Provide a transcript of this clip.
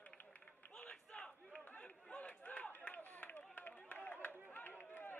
Aleksa! Aleksa!